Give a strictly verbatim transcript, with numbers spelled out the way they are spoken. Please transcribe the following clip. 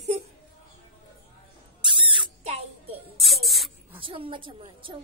Chai chai chai. Chumma chumma chum.